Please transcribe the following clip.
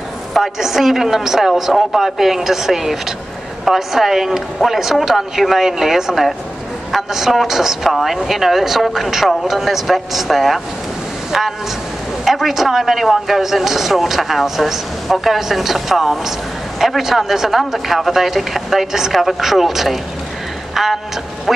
By deceiving themselves or by being deceived, by saying, well, it's all done humanely, isn't it? And the slaughter's fine, you know, it's all controlled and there's vets there. And every time anyone goes into slaughterhouses or goes into farms, every time there's an undercover, they discover cruelty. And we